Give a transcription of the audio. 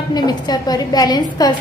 अपने मिक्सचर पर बैलेंस कर।